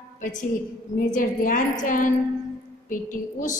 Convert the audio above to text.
પછી major Dhyan Chand, PT.